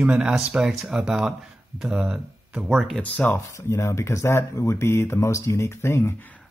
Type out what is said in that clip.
Human aspect about the work itself, you know, because that would be the most unique thing.